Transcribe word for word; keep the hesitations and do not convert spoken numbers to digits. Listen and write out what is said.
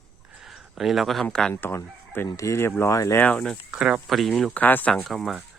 อันนี้เราก็ทำการตอนเป็นที่เรียบร้อยแล้วนะครับ พอดีมีลูกค้าสั่งเข้ามา